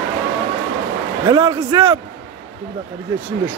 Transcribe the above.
Helal kızım. Dur bir dakika bir geçeyim de şu.